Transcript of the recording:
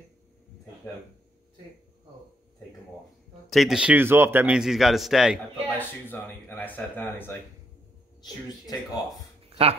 Take them. Take them off. Take the shoes off. That means he's got to stay. I put my shoes on and I sat down. He's like, shoes take off.